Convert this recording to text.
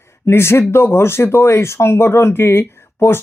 নিষিদ্ধ ঘোষিত এই সংগঠনটি।